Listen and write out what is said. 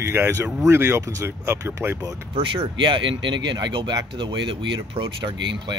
You guys, it really opens up your playbook. For sure. Yeah, and again, I go back to the way that we had approached our game plan.